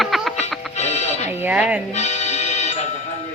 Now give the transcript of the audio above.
Ayan.